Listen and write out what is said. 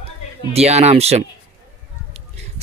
ధ్యానాంశం.